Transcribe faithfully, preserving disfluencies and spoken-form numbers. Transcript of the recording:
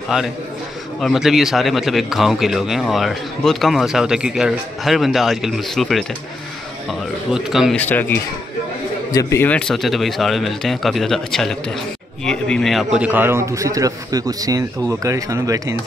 आ रहे हैं और मतलब ये सारे मतलब एक गांव के लोग हैं और बहुत कम ऐसा होता है क्योंकि हर बंदा आजकल मसरूफ़ रहता है और बहुत कम इस तरह की जब भी इवेंट्स होते हैं तो भाई सारे मिलते हैं, काफ़ी ज़्यादा अच्छा लगता है। ये अभी मैं आपको दिखा रहा हूँ दूसरी तरफ के कुछ सीन। अबू बकर शानू बैठे हैं।